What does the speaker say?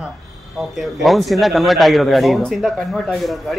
Okay. Bounce ಇಂದ convert ಆಗಿರೋದು ಗಾಡಿ ಇದು. ಬೌನ್ಸ್ ಇಂದ ಕನ್ವರ್ಟ್ ಆಗಿರೋದು ಗಾಡಿ.